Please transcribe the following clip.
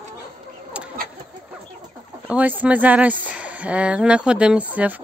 Ось ми зараз знаходимося в